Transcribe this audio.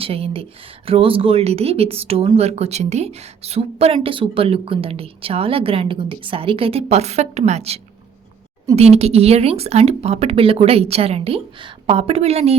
అయ్యింది. Rose gold ఇది, with stone work వచ్చింది. సూపర్ అంటే సూపర్ లుక్ ఉందండి. చాలా గ్రాండ్గా ఉంది. శారీకి అయితే పర్ఫెక్ట్ మ్యాచ్. దీనికి ear rings and పాపిట్ బిళ్ళ కూడా ఇచ్చారండి. పాపిట్ బిళ్ళ నేను